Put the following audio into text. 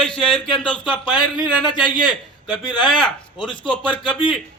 शहर के अंदर उसका पैर नहीं रहना चाहिए, कभी रहा और उसके ऊपर कभी।